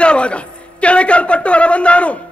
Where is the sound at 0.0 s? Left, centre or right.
Left.